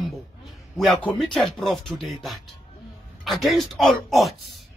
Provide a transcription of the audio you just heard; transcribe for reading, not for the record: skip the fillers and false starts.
We are committed, Prof, today that against all odds.